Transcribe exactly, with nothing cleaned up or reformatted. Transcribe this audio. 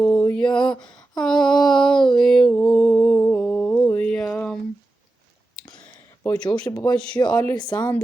Алілуя. Почувши, побачивши Олександр.